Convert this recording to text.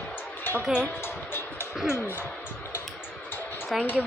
Okay, thank you.